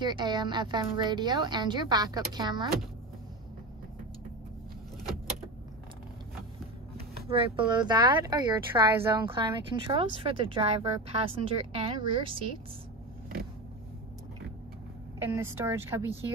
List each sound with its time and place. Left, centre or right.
0.0 s speech: centre
7.2 s speech: right
15.1 s speech: centre